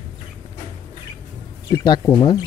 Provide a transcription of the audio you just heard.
त्यो टाक्कोमा।